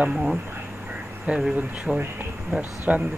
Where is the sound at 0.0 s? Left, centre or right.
Centre.